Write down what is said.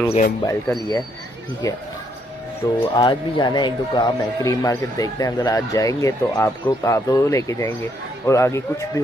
वगैरह मोबाइल का लिया है, ठीक है। तो आज भी जाना है, एक दो काम है, करीम मार्केट देखते हैं, अगर आज जाएंगे तो आपको आप लोगों को लेके जाएंगे और आगे कुछ भी।